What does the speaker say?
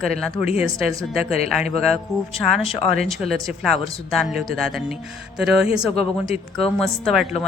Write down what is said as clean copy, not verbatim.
करेल ना, थोडी हेअरस्टाईलसुद्धा करेल. आणि बघा, खूप छान असे ऑरेंज कलरचे फ्लावरसुद्धा आणले होते दादांनी. तर हे सगळं बघून ते इतकं मस्त वाटलं.